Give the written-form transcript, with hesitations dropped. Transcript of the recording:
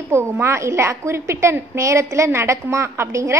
போகுமா இல்லை குறிப்பிட்ட நேரத்தில் நடக்குமா அப்படிங்கிற.